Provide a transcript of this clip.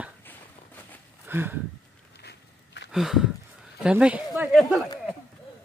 Jalan, bay.